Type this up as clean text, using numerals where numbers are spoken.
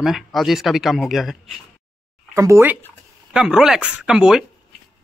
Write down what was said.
में आज इसका भी काम हो गया है। Come boy, come Rolex, come boy.